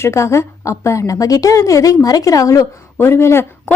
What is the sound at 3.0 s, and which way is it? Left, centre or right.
Speech, left.